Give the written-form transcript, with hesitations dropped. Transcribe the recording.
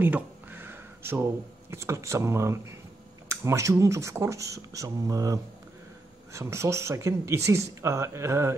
Dog. So it's got some mushrooms, of course, some sauce again. It says.